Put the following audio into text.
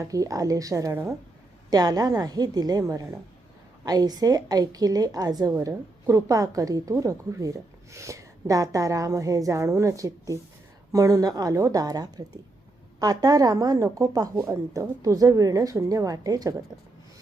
लागी आले शरण, त्याला नाही दिले मरण. ऐसे ऐकिले आजवर, कृपा करी तू रघुवीर. दाता राम हे जाणून चित्ती, म्हणून आलो दाराप्रती. आता रामा नको पाहू अंत, तुझ विण शून्य वाटे जगत.